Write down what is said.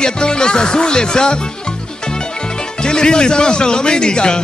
A todos los azules, ¿ah? ¿Qué le pasa a Doménica?